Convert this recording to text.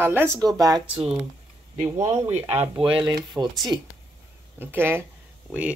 Now let's go back to the one we are boiling for tea. Okay, we